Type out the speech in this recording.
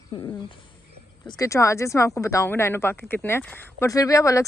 उसके चार्जेस मैं आपको बताऊंगी डायनो पार्क के कितने हैं, बट फिर भी आप अलग।